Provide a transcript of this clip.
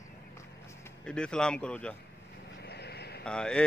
ایݙے سلام کرو چا۔ ہاں، اے۔